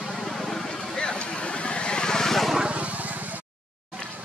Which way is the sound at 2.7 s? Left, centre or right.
Right.